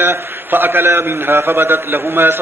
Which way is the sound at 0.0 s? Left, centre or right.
Right.